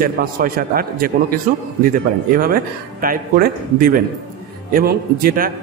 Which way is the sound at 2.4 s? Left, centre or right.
Right.